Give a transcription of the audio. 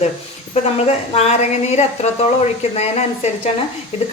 ഇപ്പം നമ്മൾ നാരങ്ങ നീര് എത്രത്തോളം ഒഴിക്കുന്നതിനനുസരിച്ചാണ് ഇത്.